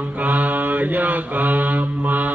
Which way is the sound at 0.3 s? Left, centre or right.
Right.